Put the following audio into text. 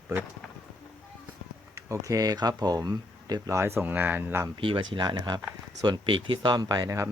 ปึ๊บ โอเคครับผมเรียบร้อยส่งงานลำพี่วชิระนะครับ ส่วนปีกที่ซ่อมไปนะครับ